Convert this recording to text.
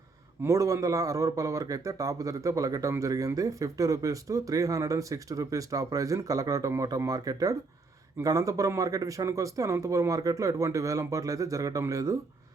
360 రూపాయల వరకు అయితే టాప్ ధర అయితే పలకటం జరిగింది. ₹50 to ₹360 top price in Kalakada tomato marketed. ఇంకా అనంతపురం మార్కెట్ విషయానికి వస్తే, అనంతపురం మార్కెట్లో ఎటువంటి వేలం పాటలు అయితే జరగటం లేదు.